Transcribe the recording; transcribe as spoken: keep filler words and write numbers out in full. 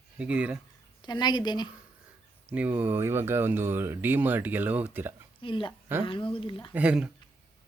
ಹೇಗಿದ್ದೀರಾ? ಚೆನ್ನಾಗಿದ್ದೇನೆ. ನೀವು ಇವಾಗ ಒಂದು ಡಿ ಮಾರ್ಟ್ಗೆಲ್ಲ ಹೋಗ್ತೀರಾ? ಇಲ್ಲ, ನಾನು ಹೋಗುದಿಲ್ಲ. ಏನು?